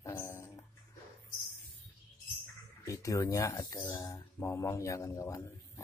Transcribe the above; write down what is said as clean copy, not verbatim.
Videonya adalah momong ya kawan-kawan.